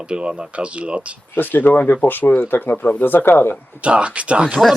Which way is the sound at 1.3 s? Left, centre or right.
Left.